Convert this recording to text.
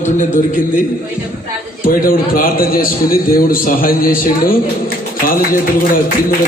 దొరికింది. పోయేటప్పుడు ప్రార్థన చేసుకుని దేవుడు సహాయం చేసిండు. కాలు చేతులు కూడా తిమ్మిడి.